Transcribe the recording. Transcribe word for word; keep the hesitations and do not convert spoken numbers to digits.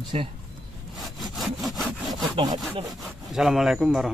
Saya potong aja dulu. Assalamualaikum warahmatullahi.